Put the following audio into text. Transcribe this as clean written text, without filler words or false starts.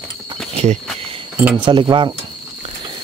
ໂອເຄ ອັນນັ້ນສາເຫຼັກວ່າງ.